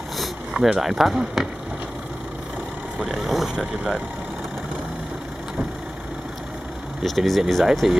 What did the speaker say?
Können wir da einparken? Ich wollte eigentlich ungestört hier bleiben. Wir stellen die sie an die Seite hier.